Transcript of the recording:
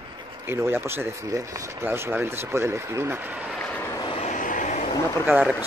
Y luego ya pues se decide. Claro, solamente se puede elegir una. Una por cada representante.